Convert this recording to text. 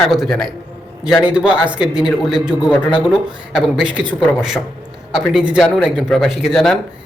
স্বাগত জানাই। জানিয়ে দেবো আজকের দিনের উল্লেখযোগ্য ঘটনাগুলো এবং বেশ কিছু পরামর্শ। আপনি নিজে জানুন, একজন প্রবাসীকে জানান।